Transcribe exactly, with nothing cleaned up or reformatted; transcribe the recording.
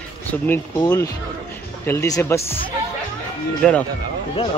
Swimming pool, जल्दी से बस इधर आओ, इधर आओ।